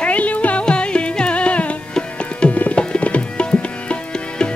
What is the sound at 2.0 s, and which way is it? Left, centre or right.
Tabla, left.